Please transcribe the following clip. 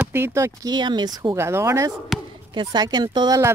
Ratito aquí a mis jugadores que saquen toda la